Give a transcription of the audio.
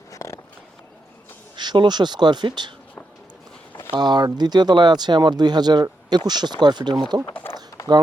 1600 square feet, আর দ্বিতীয় তলায় আছে আমার 2100 স্কোয়ার ফিটের মতো। গ্রাউন্ড।